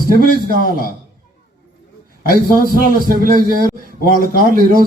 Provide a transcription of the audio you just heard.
Stabilise కావాలా? 5 సంవత్సరాలు stabilise అయ్యారు. వాళ్ళ కార్లు ఈరోజు.